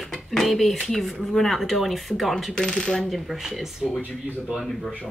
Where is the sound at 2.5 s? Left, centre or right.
Centre.